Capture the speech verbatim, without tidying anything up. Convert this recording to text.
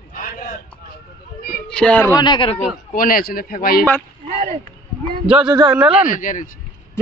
चार। कोन है कर को कोन है चले फेंकवाइए। जो जो जो ले ले। जरूर।